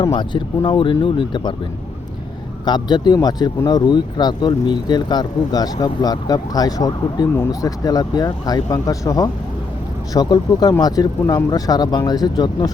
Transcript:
মাছের পোনা ও রেণু নিতে পারবেন। কাপ জাতীয় মাছের পোনা রুই, কাতল, মৃগেল, কার্পু, ঘাস carp, blood carp, থাই সরপুঁটি, মনোসেক্স তেলাপিয়া, থাই পাঙ্কাশ সহ সকল প্রকার মাছের পোনা আমরা সারা বাংলাদেশের যত্ন।